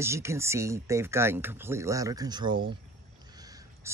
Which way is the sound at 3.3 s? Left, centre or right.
Centre.